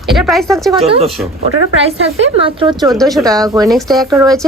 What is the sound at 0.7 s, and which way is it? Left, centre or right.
Speech, right.